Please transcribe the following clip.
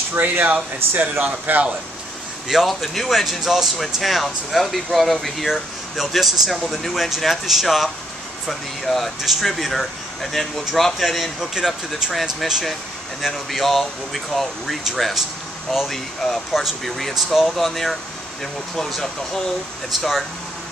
Straight out and set it on a pallet. The new engine's also in town, so that'll be brought over here. They'll disassemble the new engine at the shop from the distributor, and then we'll drop that in, hook it up to the transmission, and then it'll be all what we call redressed. All the parts will be reinstalled on there. Then we'll close up the hole and start.